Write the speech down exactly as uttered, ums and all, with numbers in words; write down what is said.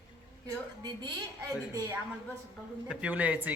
दीदी, ए दीदी, आम्हाला बस बघून दे. तर पिवले यायचं.